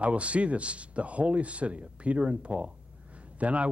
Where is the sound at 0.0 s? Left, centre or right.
Right.